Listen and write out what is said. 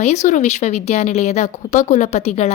ಮೈಸೂರು ವಿಶ್ವವಿದ್ಯಾನಿಲಯದ ಉಪಕುಲಪತಿಗಳ.